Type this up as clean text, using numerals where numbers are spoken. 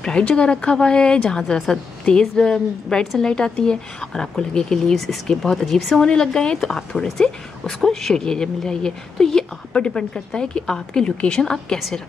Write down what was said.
Bright जगह रखा हुआ है जहाँ ज़रा सा तेज़ ब्राइट सनलाइट आती है और आपको लगे कि लीव्स इसके बहुत अजीब से होने लग गए हैं, तो आप थोड़े से उसको शेडी एरिया में ले आइए। तो ये आप पर डिपेंड करता है कि आपकी लोकेशन आप कैसे रखते।